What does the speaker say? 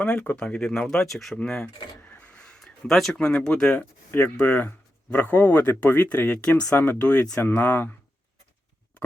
Панельку, там від'єднав датчик, щоб не. Датчик в мене буде якби враховувати повітря, яким саме дується на.